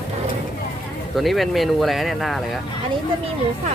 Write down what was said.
ตัวนี้เป็นเมนูอะไรฮะเนี่ยหน้าอะไรครับ อันนี้จะมีหมูสับ